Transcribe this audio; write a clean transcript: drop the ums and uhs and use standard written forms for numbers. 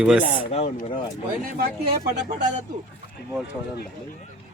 दिवस. बाकी है, फटाफट आ जा तू. बॉल.